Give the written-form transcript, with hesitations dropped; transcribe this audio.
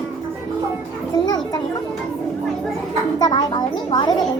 듣는 입장에서 진짜 나의 마음이 와르르.